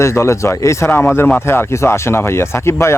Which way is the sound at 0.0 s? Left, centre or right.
Left.